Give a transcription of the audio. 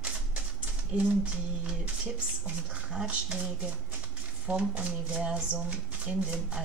In die Tipps und Ratschläge vom Universum in den